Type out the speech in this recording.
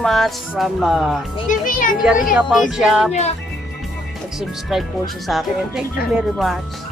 Much from Villarica Pawn Shop. Nag-subscribe po siya sa akin. Thank you very much.